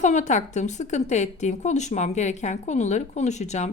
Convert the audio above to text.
Kafama taktığım, sıkıntı ettiğim, konuşmam gereken konuları konuşacağım.